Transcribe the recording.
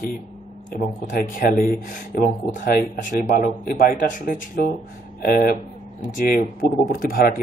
এবং কোথায় খেলে এবং কোথায় আসলে বালক। এই বাড়িটা আসলে ছিল যে পূর্ববর্তী ভাড়াটিয়া।